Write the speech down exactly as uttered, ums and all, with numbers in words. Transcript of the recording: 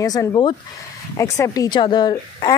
And both accept each other.